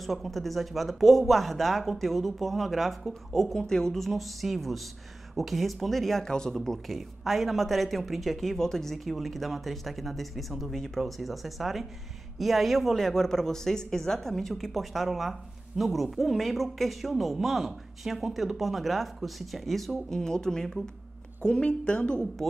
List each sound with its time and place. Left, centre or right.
0.0 s speech: centre
7.0 s speech: centre; by 22.2 s left